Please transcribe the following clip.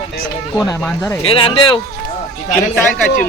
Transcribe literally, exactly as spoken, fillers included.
कोण आहे? मांजर आहे. हे नामदेव, काय काय?